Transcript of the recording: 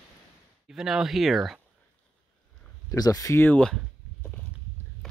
Even out here, there's a few.